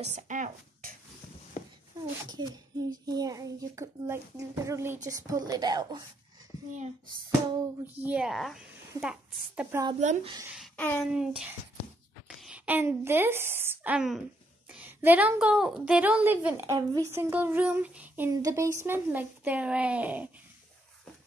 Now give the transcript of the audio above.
This out. Okay, yeah, you could like literally just pull it out. Yeah. So yeah, that's the problem. And this, they don't live in every single room in the basement. Like there are.